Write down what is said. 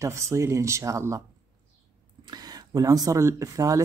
تفصيلي إن شاء الله. والعنصر الثالث.